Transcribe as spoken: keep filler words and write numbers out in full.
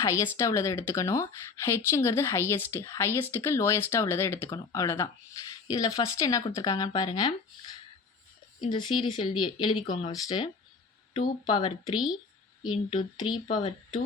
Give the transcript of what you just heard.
ஹையஸ்ட்டாக உள்ளதை எடுத்துக்கணும். ஹெச்ங்கிறது ஹையஸ்ட்டு, ஹையஸ்ட்டுக்கு லோயஸ்ட்டாக உள்ளதை எடுத்துக்கணும். அவ்வளோதான். இதில் ஃபஸ்ட்டு என்ன கொடுத்துருக்காங்கன்னு பாருங்கள். இந்த சீரீஸ் எழுதி எழுதிக்கோங்க. First two power three into three power two.